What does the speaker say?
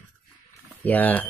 Ya.